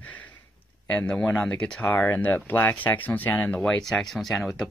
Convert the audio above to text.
And the one on the guitar, and the black saxophone Santa and the white saxophone Santa with the